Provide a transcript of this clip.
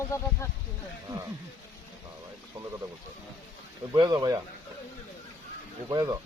হ্যাঁ, ভাই, সুন্দর কথা বলছো। বয়ে যাও ভাইয়া, বয়ে যাও।